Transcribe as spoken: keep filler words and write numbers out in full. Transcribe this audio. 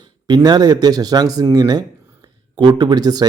പിന്നാലെ എത്തിയ ശശാങ്ക് സിംഗിനെ കൂട്ടുപിടിച്ച്.